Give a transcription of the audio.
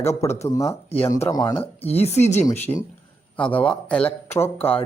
രേഖപ്പെടുത്തുന്ന യന്ത്രമാണ് ECG machine അഥവാ electro.